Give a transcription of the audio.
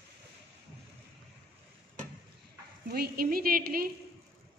We immediately